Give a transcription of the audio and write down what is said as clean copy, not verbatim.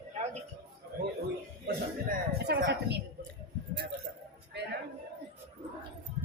Asa, basa tu mi.